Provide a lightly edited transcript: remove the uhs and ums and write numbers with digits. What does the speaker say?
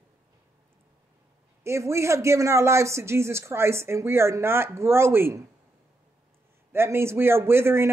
If we have given our lives to Jesus Christ and we are not growing, that means we are withering.